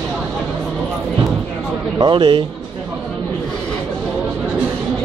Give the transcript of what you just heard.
Oli.